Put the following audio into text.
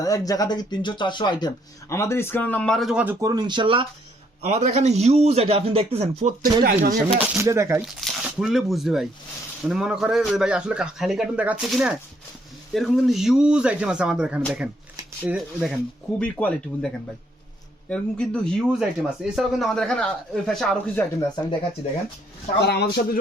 এক জায়গা থেকে 300-400 আইটেম। আমাদের স্ক্রিনের নাম্বারে যোগাযোগ করুন ইনশাল্লাহ। আমাদের এখানে হিউজ আইটেম আপনি দেখতেছেন প্রত্যেকটা আইটেম আমি একটা খুলে দেখাই, খুললে বুঝতে ভাই, মানে মনে করে যে ভাই আসলে খালি কার্টুন দেখাচ্ছে কিনা, এরকম কিন্তু হিউজ আইটেম আছে আমাদের এখানে। দেখেন, দেখেন খুবই কোয়ালিটিফুল, দেখেন ভাই এরকম কিন্তু হিউজ আইটেম আছে। এছাড়াও কিন্তু আমাদের এখানে ওই পাশে আরো কিছু আইটেম আছে, আমি দেখাচ্ছি, দেখেন। তারা আমাদের সাথে।